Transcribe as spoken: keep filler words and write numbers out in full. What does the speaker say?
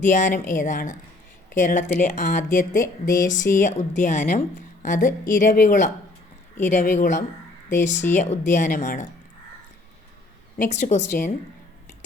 ഉദ്യാനം ഏതാണ്? കേരളത്തിലെ ആദ്യത്തെ ദേശീയ ഉദ്യാനം അത് ഇരവികുളം ഇരവികുളം ദേശീയ ഉദ്യാനമാണ്. Next question.